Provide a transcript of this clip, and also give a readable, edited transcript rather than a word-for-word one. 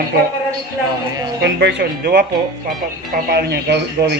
Po. Conversion, duwa po, papaano niya, going.